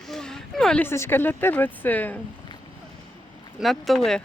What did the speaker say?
Ну, Алісочка, для тебе це надто легко.